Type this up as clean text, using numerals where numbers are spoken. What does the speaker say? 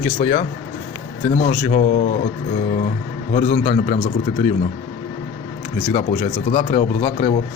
Слоя, ти не можеш його от, горизонтально прям закрутити рівно. І завжди виходить туди криво, туди криво.